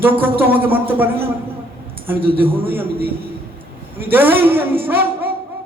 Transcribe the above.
তক্ষক তো আমাকে মারতে পারে না, আমি তো দেহ নই, আমি দেহি, আমি দেহেই, আমি সব।